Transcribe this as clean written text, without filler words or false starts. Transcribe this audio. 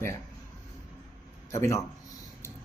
เนี่ย ครับพี่น้อง